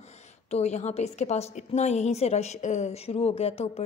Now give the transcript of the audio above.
तो यहाँ पे इसके पास इतना यहीं से रश शुरू हो गया था ऊपर।